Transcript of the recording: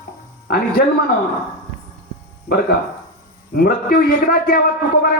आणि जन्मन बर का, मृत्यू एकदाच यावा. तुकोबाराय.